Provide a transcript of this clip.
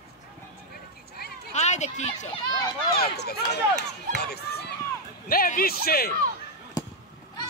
Ajde, Kićo. Ne više!